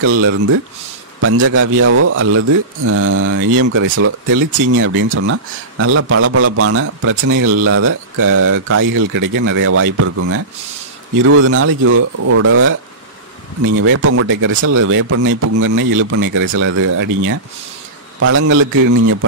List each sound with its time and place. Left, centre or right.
0.0 s speech: right
13.7 s speech: right
18.2 s speech: right